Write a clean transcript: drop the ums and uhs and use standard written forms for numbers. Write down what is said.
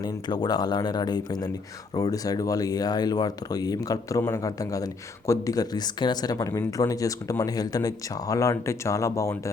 ఇంట్లో కూడా అలానే రెడీ అయిపోయిందండి. రోడ్డు సైడ్ వాళ్ళు ఏ ఆయిల్ వాడతారో ఏం కలుపుతారో మనకు అర్థం కాదండి. కొద్దిగా రిస్క్ అయినా సరే మనం ఇంట్లోనే చేసుకుంటే మన హెల్త్ అనేది చాలా అంటే చాలా బాగుంటుంది.